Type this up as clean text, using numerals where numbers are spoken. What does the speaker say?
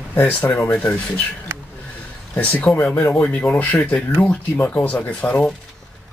È estremamente difficile. E siccome almeno voi mi conoscete, l'ultima cosa che farò